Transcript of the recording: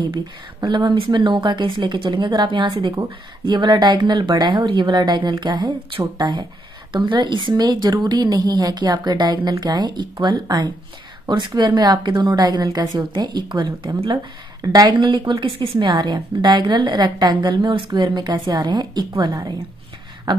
भी, मतलब हम इसमें नो का केस लेके चलेंगे। अगर आप यहाँ से देखो, ये वाला डायगोनल बड़ा है और ये वाला डायगोनल क्या है, छोटा है। तो मतलब इसमें जरूरी नहीं है कि आपके डायगोनल क्या है, इक्वल आए। और स्क्वायर में आपके दोनों डायगोनल कैसे होते हैं, इक्वल होते हैं। मतलब डायगोनल इक्वल किस किस में आ रहे हैं, डायगोनल रेक्टेंगल में और स्क्वायर में कैसे आ रहे हैं, इक्वल आ रहे हैं। अब।